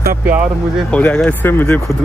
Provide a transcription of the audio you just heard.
इतना प्यार मुझे हो जाएगा इससे, मुझे खुद।